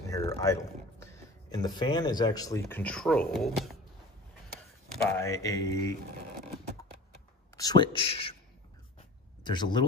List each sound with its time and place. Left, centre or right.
0.1 s speech: centre
5.1 s mantra: centre
7.5 s a man's voice: centre
9.4 s speech: centre